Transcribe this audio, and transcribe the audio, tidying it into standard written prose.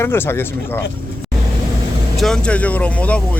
걸 사겠습니까? 전체적으로 못 와보고.